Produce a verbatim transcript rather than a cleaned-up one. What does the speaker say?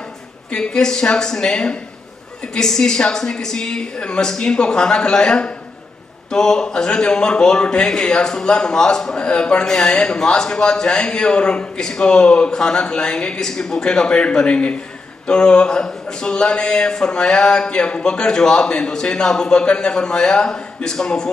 कि किस शख्स ने किसी शख्स ने किसी मस्कीन को खाना खिलाया, तो हज़रत उमर बोल उठे कि या रसूलुल्लाह, नमाज पढ़ने आए हैं, नमाज के बाद जाएंगे और किसी को खाना खिलाएंगे, किसी के भूखे का पेट भरेंगे। तो रसूलुल्लाह ने फरमाया कि अबू बकर जवाब दें। तो सैयदना अबू बकर ने फरमाया, जिसका मफहूम।